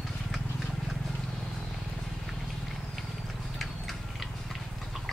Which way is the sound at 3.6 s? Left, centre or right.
Centre.